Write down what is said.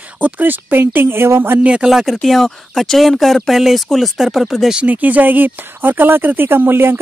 उत्कृष्ट पेंटिंग एवं अन्य कलाकृतियों का चयन कर पहले स्कूल स्तर पर प्रदर्शनी की जाएगी और कलाकृति का मूल्यांकन।